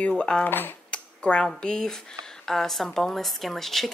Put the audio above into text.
Ground beef, some boneless, skinless chicken.